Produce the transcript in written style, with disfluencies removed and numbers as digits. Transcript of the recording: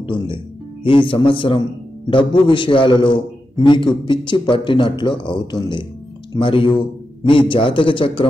ఉంటుంది. ఈ సంవత్సరం డబ్బు విషయాలలో మీకు పిచ్చి పట్టినట్లు అవుతుంది మరియు మీ జాతక చక్రం.